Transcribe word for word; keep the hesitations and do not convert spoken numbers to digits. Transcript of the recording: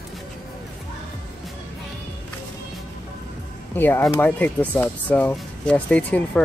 Yeah, I might pick this up. So yeah, stay tuned for